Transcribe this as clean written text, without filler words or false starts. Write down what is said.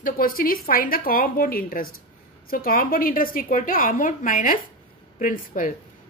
The question is find the compound interest. So compound interest equal to amount minus principal.